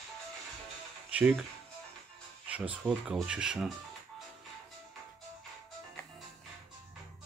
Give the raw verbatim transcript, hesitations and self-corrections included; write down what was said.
Чик. Що сфоткав чи що?